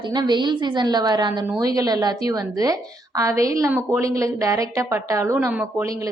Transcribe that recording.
பார்த்திங்கன்னா வெயில் சீசனில் வர அந்த நோய்கள் எல்லாத்தையும் வந்து வெயில் நம்ம கோழிங்களுக்கு டைரெக்டாக பட்டாலும் நம்ம கோழிங்களுக்கு.